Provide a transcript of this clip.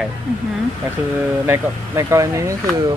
อือหือ แต่คือในกรณีนี้คือ